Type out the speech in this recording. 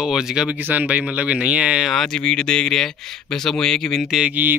और जगह भी किसान भाई मतलब कि नहीं आए हैं, आज ही वीडियो देख रहे हैं, वैसे सब एक ही विनती है कि।